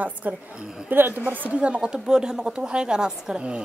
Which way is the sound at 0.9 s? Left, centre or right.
Right.